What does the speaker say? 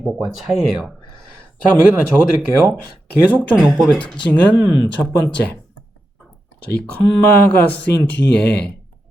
용법과의 차이예요. 자, 그럼 여기다 적어드릴게요. 계속적 용법의 특징은 첫 번째, 자, 이 컴마가 쓰인 뒤에